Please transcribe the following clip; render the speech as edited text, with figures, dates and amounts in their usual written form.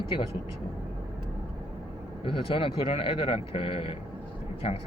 인기가 좋죠. 그래서 저는 그런 애들한테 그냥.